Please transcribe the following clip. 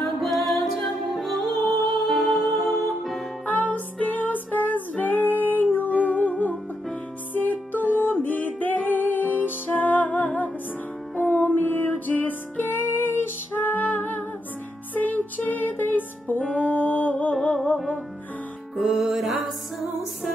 Água de amor, aos teus pés venho, se tu me deixas, humildes queixas, sentida expor. Coração.